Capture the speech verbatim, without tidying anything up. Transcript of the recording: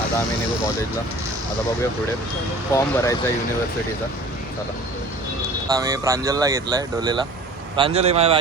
आता आम्ही निघू कॉलेजला. आता बघूया पुढे, फॉर्म भरायचा आहे युनिव्हर्सिटीचा. चला, आम्ही प्रांजलला घेतलाय डोलेला. प्रांजल, हे माझ्या.